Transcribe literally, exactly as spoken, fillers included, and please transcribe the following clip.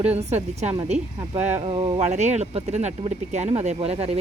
കൂടി ഒന്ന് ശ്രദ്ധിച്ചാൽ മതി. അപ്പോൾ വളരെ എളുപ്പത്തിൽ നട്ടുപിടിപ്പിക്കാനും അതേപോലെ കറി.